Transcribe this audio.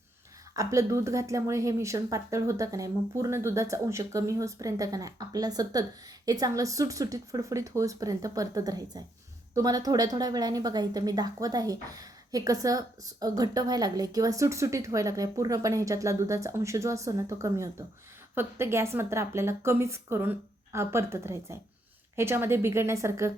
आपलं दूध घातल्यामुळे हे मिश्रण पातळ होतं का नाही, मग पूर्ण दुधाचा अंश कमी होईपर्यंत का नाही आपल्याला सतत हे चांगलं सुटसुटीत फडफडीत होईपर्यंत परतत राहायचं आहे. तुम्हाला थोड्या थोड्या वेळाने बघा इथं मी दाखवत आहे हे कसं घट्ट व्हायला लागले किंवा सुटसुटीत व्हायला लागले. पूर्णपणे ह्याच्यातला दुधाचा अंश जो असतो ना तो कमी होतो. फक्त गॅस मात्र आपल्याला कमीच करून परतत राहायचा आहे. ह्याच्यामध्ये बिघडण्यासारखं.